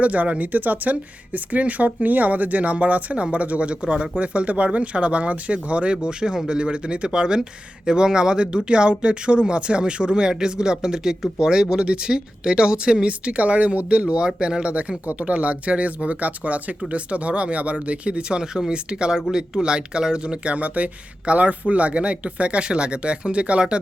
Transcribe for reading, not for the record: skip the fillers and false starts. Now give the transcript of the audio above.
যারা নিতে চাচ্ছেন স্ক্রিনশট নিয়ে আমাদের যে নাম্বার আছে নাম্বারে যোগাযোগ করে অর্ডার করে ফেলতে পারবেন। সারা বাংলাদেশে ঘরে বসে হোম ডেলিভারিতে নিতে পারবেন। এবং আমাদের দুটি আউটলেট শোরুম আছে, আমি শোরুমের অ্যাড্রেসগুলো আপনাদেরকে একটু পরেই বলে দিচ্ছি। তো এটা হচ্ছে মিষ্টি কালারের মধ্যে লোয়ার প্যানেলটা দেখেন কতটা লাক্সারিয়াসভাবে কাজ করা আছে। একটু ড্রেসটা ধরো, আমি আবার দেখিয়ে দিচ্ছি। অনেক সময় মিষ্টি কালারগুলো একটু লাইট কালারের জন্য ক্যামেরাতে কালারফুল লাগে না, একটু ফ্যাকাশে লাগে। তো এখন যে কালারটা